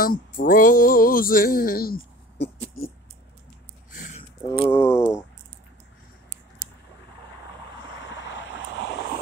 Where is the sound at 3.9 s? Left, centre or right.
Left.